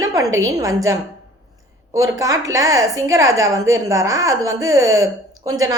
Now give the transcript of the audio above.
பன்றியின் வஞ்சம். ஒரு காட்டில் சிங்கராஜா வந்து இருந்தாராம். அது வந்து கொஞ்ச